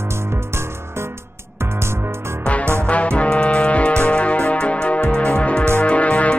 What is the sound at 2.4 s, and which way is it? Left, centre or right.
Music, centre.